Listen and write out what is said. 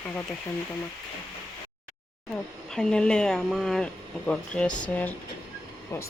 আরও দেখাম তোমাকে। ফাইনালি আমার গোদরেজের।